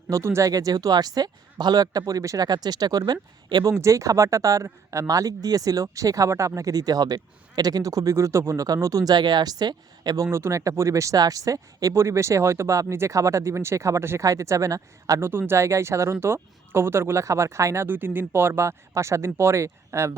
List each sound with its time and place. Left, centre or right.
0.1 s speech: right
3.8 s speech: right
9.1 s speech: right
10.3 s speech: right
15.3 s speech: right
17.8 s speech: right